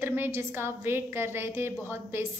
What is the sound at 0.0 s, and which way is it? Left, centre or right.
A woman's voice, right.